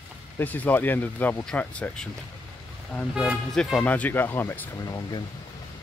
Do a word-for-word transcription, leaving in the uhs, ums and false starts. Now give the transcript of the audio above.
This is like the end of the double track section. And um, as if by magic, that Hymec's coming along again.